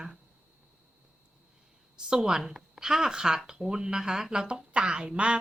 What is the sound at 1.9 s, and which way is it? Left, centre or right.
A woman's voice, centre.